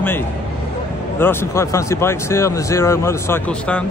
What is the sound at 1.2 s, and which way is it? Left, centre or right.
Speech, centre.